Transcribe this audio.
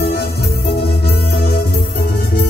(no speech)